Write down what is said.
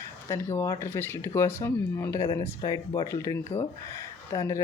దానికి water facility కోసం ఉంటుంది కదండి Sprite bottle drink, దాన్ని.